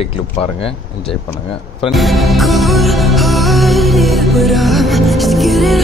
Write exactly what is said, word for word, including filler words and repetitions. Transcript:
Clip பாருங்கள், enjoy பண்ணுங்கள் friends. Cold-hearted, but I'm just getting.